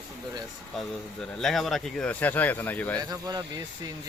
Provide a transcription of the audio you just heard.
ধরে আছি। 5 বছর ধরে। লেখাপড়া কি শেষ হয়ে গেছে নাকি ভাই? লেখাপড়া বিএসসি।